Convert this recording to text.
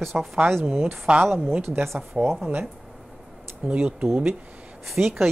Pessoal faz muito, fala muito dessa forma, né? No YouTube. Fica.